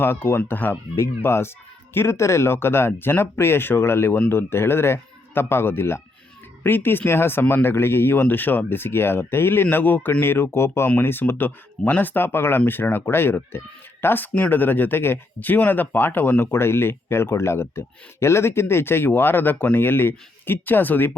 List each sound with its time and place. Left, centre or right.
0.0 s speech: left
0.9 s speech: left